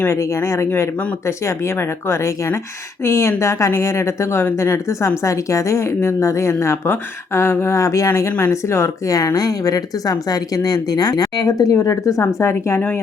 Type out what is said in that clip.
വരികയാണ്. ഇറങ്ങി വരുമ്പോൾ മുത്തശ്ശി അബിയെ വഴക്ക് പറയുകയാണ്, നീ എന്താ കനകയുടെ അടുത്തും ഗോവിന്ദനടുത്തും സംസാരിക്കാതെ നിന്നത് എന്ന്. അപ്പോൾ അബിയാണെങ്കിൽ മനസ്സിൽ ഓർക്കുകയാണ്, ഇവരുടെ അടുത്ത് സംസാരിക്കുന്നത് എന്തിനാ, സ്നേഹത്തിൽ ഇവരുടെ അടുത്ത് സംസാരിക്കാനോ.